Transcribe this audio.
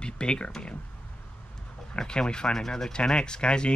Be bigger, man. Or can we find another 10x? Guys, are you